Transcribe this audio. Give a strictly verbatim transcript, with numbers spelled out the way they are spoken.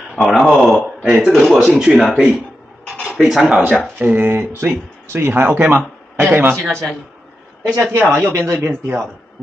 好，然后哎，这个如果有兴趣呢，可以可以参考一下。哎，所以所以还 OK 吗？还可以吗？行啊行啊行。哎，现在贴好了，右边这边是贴好的。